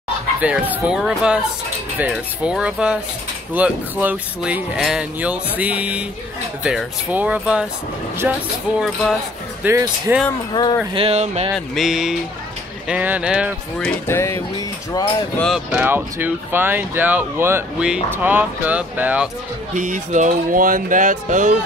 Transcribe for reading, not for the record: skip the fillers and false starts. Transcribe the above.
There's four of us, there's four of us. Look closely and you'll see. There's four of us, just four of us. There's him, her, him, and me. And every day we drive about to find out what we talk about. He's the one that's over.